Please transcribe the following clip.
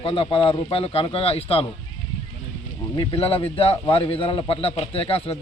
116 రూపాయలు కానుకగా ఇస్తాను. మీ పిల్లల విద్య, వారి విధానాల పట్ల ప్రత్యేక శ్రద్ధ.